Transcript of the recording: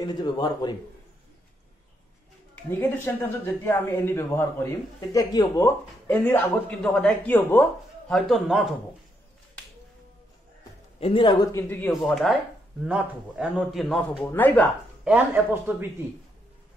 এনিটো ব্যৱহাৰ কৰিম। নিগেটিভ চেণ্টেন্সত যেতিয়া আমি এনি ব্যৱহাৰ কৰিম, তেতিয়া কি হ'ব? এনিৰ আগত কিন্তু সদায় কি হ'ব? হয়তো নট হ'ব। এনিৰ আগত কিন্তু কি হ'ব? সদায় নট হ'ব, NOT, not হ'ব, নাইবা N এপষ্ট্ৰফি টি।